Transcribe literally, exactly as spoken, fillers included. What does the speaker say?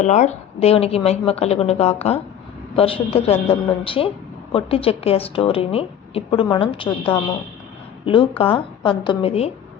Lord. దేవునికి మహిమ కలుగును గాక. పరిశుద్ధ గ్రంథం నుంచి పొట్టి జక్కయ్య స్టోరీని ఇప్పుడు మనం చూద్దాము. లూకా పంతొమ్మిది.